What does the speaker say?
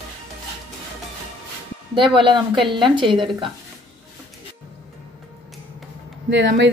ഇതേപോലെ നമുക്കെല്ലാം ചെയ്തെടുക്കാം. നമ്മൾ.